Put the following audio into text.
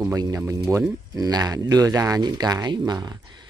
Của mình là mình muốn là đưa ra những cái mà.